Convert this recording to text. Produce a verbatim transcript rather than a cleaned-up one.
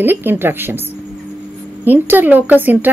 Interactions. Interlocus.